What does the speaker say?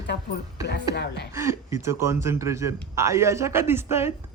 फुल class लावलाय. हिचं concentration. आई अशा का दिसतायत?